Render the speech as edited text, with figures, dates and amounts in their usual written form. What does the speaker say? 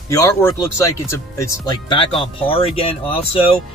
The artwork looks like it's like back on par again also.